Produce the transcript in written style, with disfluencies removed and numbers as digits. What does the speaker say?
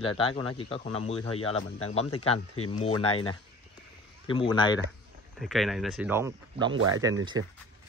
Là trái của nó chỉ có khoảng 50 thôi, do là mình đang bấm tay canh. Thì mùa này nè, cái mùa này nè, thì cây này nó sẽ đóng quả cho anh em xem.